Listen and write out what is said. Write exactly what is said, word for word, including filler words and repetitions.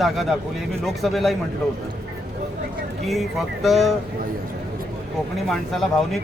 जागा दाखवली. मी लोकसभेलाही म्हटलं होतं की फक्त कोकणी माणसाला भावनिक.